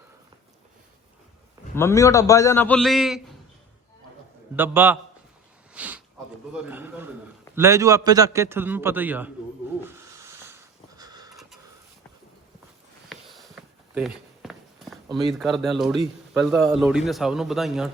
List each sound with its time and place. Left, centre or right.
1.7 s a man's voice: centre
4.5 s a man's voice: centre
5.7 s a sound: centre
6.5 s a man's voice: centre
9.9 s a sound: centre
13.1 s walk: centre
16.3 s a man's voice: centre